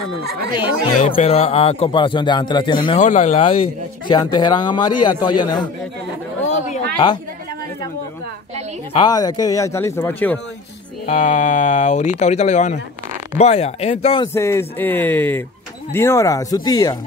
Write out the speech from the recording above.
Pero a comparación de antes las tiene mejor la Gladys. Si antes eran amarillas, todavía no. Obvio. ¿Ah? Ah, de aquí ya está listo, va chivo. Ah, ahorita la Ivana. Vaya, entonces, Dinora, su tía.